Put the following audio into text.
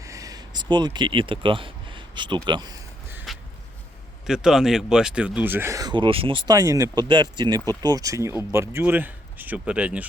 Сколики і така штука. Титани, як бачите, в дуже хорошому стані, не подерті, не потовчені, об бордюри, що передні,